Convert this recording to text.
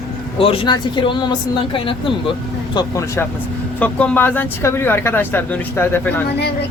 Orijinal tekeri olmamasından kaynaklı mı bu? Evet. Topkon'u şey yapması. Topkon bazen çıkabiliyor arkadaşlar dönüşlerde falan. Manevra.